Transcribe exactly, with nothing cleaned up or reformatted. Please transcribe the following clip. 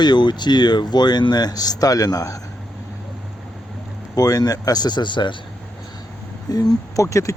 Ті воїни Сталіна, воїни С С С Р. І поки такі.